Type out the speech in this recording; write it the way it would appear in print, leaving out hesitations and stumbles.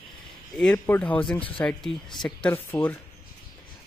Airport housing society sector 4।